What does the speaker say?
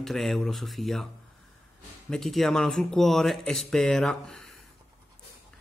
3 euro, Sofia. Mettiti la mano sul cuore e spera.